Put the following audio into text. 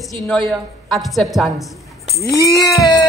Die neue Akzeptanz. Yeah!